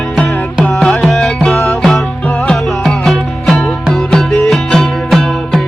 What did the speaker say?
একা একা বাসতলায় চতুর্দিকে রবে।